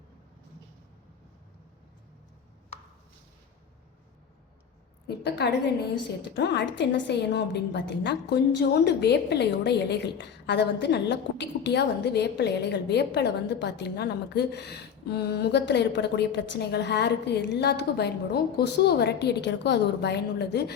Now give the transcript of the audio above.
இப்போ கடுகு எண்ணெயும் சேர்த்துட்டோம். அடுத்து என்ன செய்யணும் அப்படின்னு பார்த்தீங்கன்னா, கொஞ்சோண்டு வேப்பிலையோட இலைகள், அதை வந்து நல்லா குட்டி குட்டியாக வந்து வேப்பிலை இலைகள். வேப்பிலை வந்து பார்த்திங்கன்னா நமக்கு முகத்தில் ஏற்படக்கூடிய பிரச்சனைகள், ஹேருக்கு எல்லாத்துக்கும் பயன்படும். கொசுவை விரட்டி அடிக்கிறதுக்கும் அது ஒரு பயனுள்ளது.